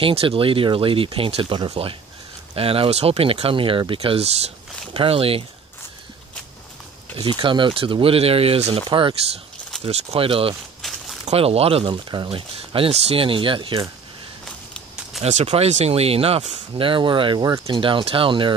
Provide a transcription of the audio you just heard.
Painted lady or lady painted butterfly. And I was hoping to come here because apparently if you come out to the wooded areas and the parks, there's quite a lot of them apparently. I didn't see any yet here. And surprisingly enough, near where I work in downtown, near